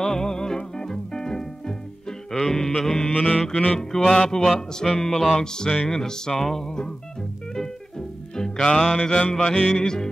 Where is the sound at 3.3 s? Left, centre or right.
Centre.